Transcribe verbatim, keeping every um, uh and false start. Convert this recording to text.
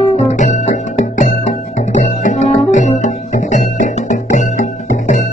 (no speech)